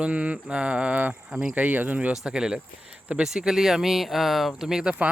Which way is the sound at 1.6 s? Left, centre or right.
Right.